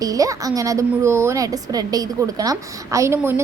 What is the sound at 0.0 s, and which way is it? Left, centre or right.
A woman's voice, centre.